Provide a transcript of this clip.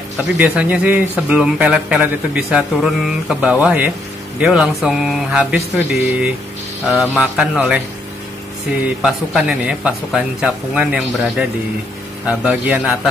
Tapi biasanya sih sebelum pelet-pelet itu bisa turun ke bawah ya, dia langsung habis tuh dimakan oleh si pasukan ini ya, pasukan capungan yang berada di bagian atas.